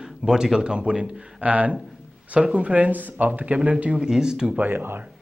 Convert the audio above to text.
vertical component, and circumference of the capillary tube is 2 pi r.